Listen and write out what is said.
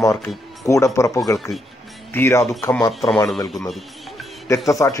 കൂടപ്പിറപ്പുകൾക്ക് തീരാ ദുഃഖം മാത്രമാണ് നൽകുന്നത്. രക്തസാക്ഷി.